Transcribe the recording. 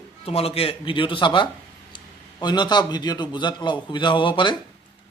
তোমালোকে ভিডিঅ'টো চাবা, অন্যথা ভিডিঅ'টো বুজাত অলপ অসুবিধা হ'ব পাৰে।